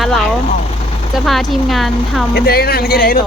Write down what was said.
เราจะพาทีมงานทำ เฮ็ดได้นะ เฮ็ดได้